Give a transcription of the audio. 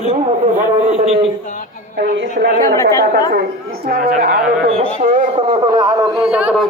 মুখে ভরণ করে এই ইসলামের পতাকাকে, ইসলামের আলোকে বিশ্বের কোনে কোনে আলোকিত করে।